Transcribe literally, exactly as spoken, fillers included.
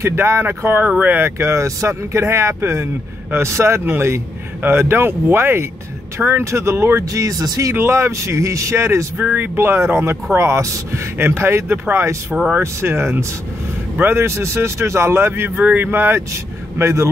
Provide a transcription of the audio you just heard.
Could die in a car wreck. Uh, something could happen uh, suddenly. Uh, don't wait. Turn to the Lord Jesus. He loves you. He shed His very blood on the cross and paid the price for our sins. Brothers and sisters, I love you very much. May the